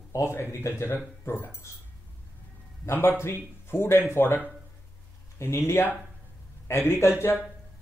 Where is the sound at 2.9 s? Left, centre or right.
Left.